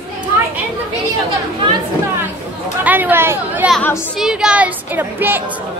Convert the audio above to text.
Anyway, yeah, I'll see you guys in a bit.